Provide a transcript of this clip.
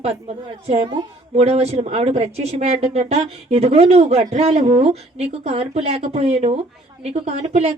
13వ అధ్యాయము 3వ వచనం. ఆవిడ ప్రత్యక్షమే అంటుందంట, ఇదిగో నువ్వు గడ్రాలవు, నీకు కానుపు లేకపోయాను, నీకు కానుపు.